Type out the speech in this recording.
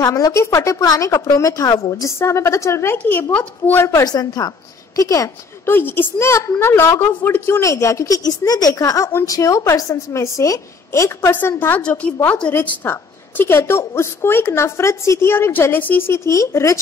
था, मतलब कि फटे पुराने कपड़ों में था वो, जिससे हमें पता चल रहा है कि ये बहुत पुअर पर्सन था, ठीक है। तो इसने अपना log of would क्यों नहीं दिया? क्योंकि इसने देखा उन छह पर्सन में से एक पर्सन था जो कि बहुत रिच था, ठीक है। तो उसको एक नफरत सी थी और एक जेलेसी सी थी रिच।